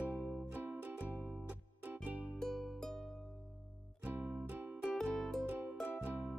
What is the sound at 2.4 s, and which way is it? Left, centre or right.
Music, centre.